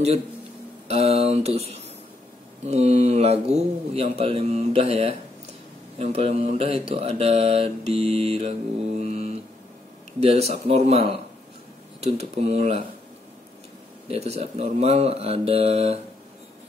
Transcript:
Lanjut untuk lagu yang paling mudah ya. Yang paling mudah itu ada di lagu Di Atas Abnormal. Itu untuk pemula. Di Atas Abnormal ada.